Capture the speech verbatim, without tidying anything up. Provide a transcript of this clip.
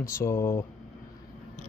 So.